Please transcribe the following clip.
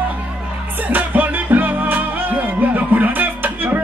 Never live long. You coulda never live.